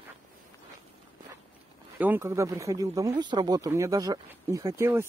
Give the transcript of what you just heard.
И он, когда приходил домой с работы, мне даже не хотелось.